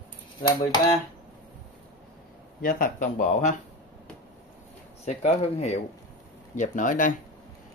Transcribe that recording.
Là 13, da thật toàn bộ ha. Sẽ có thương hiệu dập nổi đây.